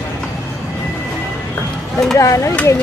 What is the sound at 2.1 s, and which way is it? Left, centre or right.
Speech, left.